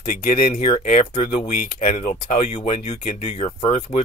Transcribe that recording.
To get in here after the week, and it'll tell you when you can do your first